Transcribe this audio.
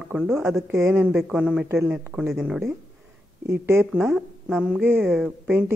ಮಾಡಿಕೊಂಡು ಅದಕ್ಕೆ ಏನೇನು ಬೇಕು ಅನ್ನೋ ಮೆಟೀರಿಯಲ್ನ ಇಟ್ಕೊಂಡಿದ್ದೀನಿ ನೋಡಿ. ಈ ಟೇಪ್ನ ನಮಗೆ ಪೇಂಟಿಂಗ್.